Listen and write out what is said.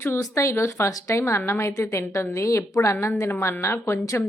చూస్తా ఈరోజు first time అన్నం అయితే తింటుంది. ఎప్పుడు అన్నం తినమన్నా కొంచెం.